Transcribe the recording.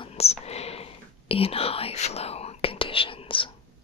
In high flow conditions.